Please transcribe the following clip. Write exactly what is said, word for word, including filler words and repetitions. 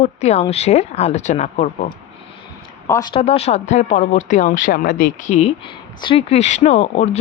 পরবর্তী অংশের আলোচনা করব। অষ্টাদশ অধ্যায়ের পরবর্তী অংশে আমরা দেখি শ্রীকৃষ্ণ অর্জুন।